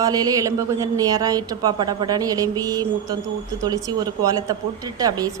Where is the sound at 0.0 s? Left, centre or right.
Centre.